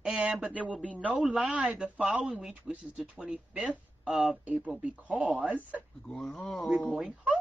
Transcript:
But there will be no live the following week, which is the 25th of April, because we're going home. We're going home.